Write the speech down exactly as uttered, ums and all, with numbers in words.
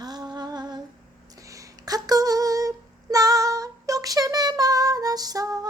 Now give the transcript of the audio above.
가끔 나 욕심이 많았어.